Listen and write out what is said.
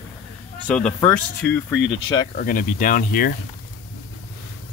So the first two for you to check are going to be down here.